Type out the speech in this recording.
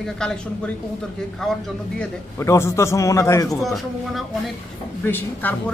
Collection করে কবুতরকে খাওয়ার জন্য দিয়ে দেয়, ওটা অসুস্থ সম্ভাবনা থাকে, অসুস্থ হওয়ার সম্ভাবনা অনেক বেশি। তারপরে।